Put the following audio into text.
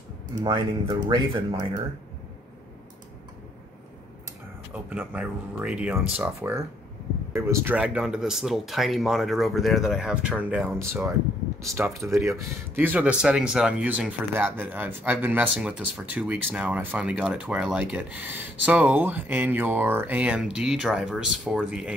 Mining the Ravenminer. Open up my Radeon software. It was dragged onto this little tiny monitor over there that I have turned down, so I stopped the video. These are the settings that I'm using for that I've been messing with this for 2 weeks now, and I finally got it to where I like it. So in your AMD drivers for the